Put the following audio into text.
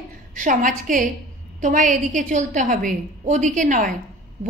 সমাজকে তোমায় এদিকে চলতে হবে, ওদিকে নয়।